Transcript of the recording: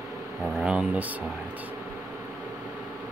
Around the sides.